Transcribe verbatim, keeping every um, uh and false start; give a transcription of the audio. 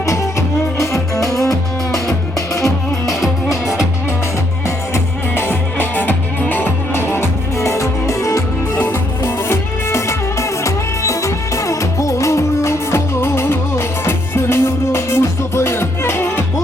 Boluluyum Bolulu, seviyorum Mustafa'yı.